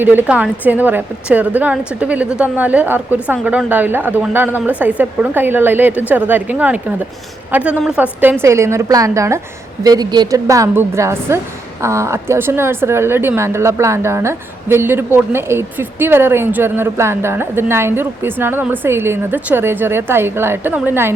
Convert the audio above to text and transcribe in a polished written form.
വീഡിയോയിൽ കാണിച്ചതെന്ന് പറയാം. അപ്പോൾ ചെറുത് കാണിച്ചിട്ട് വലുത് തന്നാൽ ആർക്കൊരു സങ്കടം ഉണ്ടാവില്ല. അതുകൊണ്ടാണ് നമ്മൾ സൈസ് എപ്പോഴും കയ്യിലുള്ളതിൽ ഏറ്റവും ചെറുതായിരിക്കും കാണിക്കുന്നത്. അടുത്തത് നമ്മൾ first time sale ചെയ്യുന്ന ഒരു പ്ലാന്റാണ് variegated bamboo grass. അത്യാവശ്യം നഴ്സറികളിൽ ഡിമാൻഡുള്ള പ്ലാന്റാണ്. വലിയൊരു പോട്ടിന് 850 വരെ റേഞ്ച് വരുന്നൊരു പ്ലാന്റാണ്. ഇത് 90 റുപ്പീസിനാണ് നമ്മൾ സെയിൽ ചെയ്യുന്നത്. ചെറിയ ചെറിയ തൈകളായിട്ട് നമ്മൾ 90